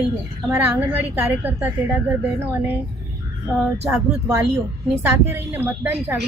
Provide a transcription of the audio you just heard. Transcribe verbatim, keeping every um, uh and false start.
રહીને અમારા આંગણવાડી કાર્યકર્તા, તેડાગર બહેનો અને અ, જાગૃત વાલીઓની સાથે રહીને મતદાન જાગૃતિ.